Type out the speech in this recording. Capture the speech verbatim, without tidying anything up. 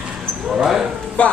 All right? Five.